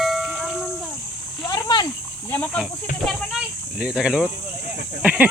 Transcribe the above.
Arman ba? Yung Arman. Hindi mo kang pusit si Arman ay. Di ta kalot.